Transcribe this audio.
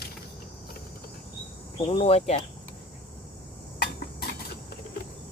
ผงนัวจ้ะ